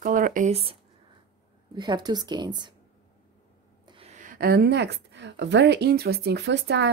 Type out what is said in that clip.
Color is, we have two skeins. And next, very interesting, first time.